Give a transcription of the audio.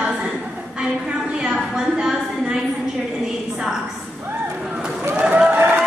I am currently at 1,908 socks.